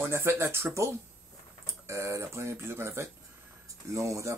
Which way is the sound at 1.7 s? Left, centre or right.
Right.